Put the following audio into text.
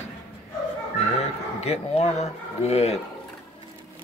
You're getting warmer. Good.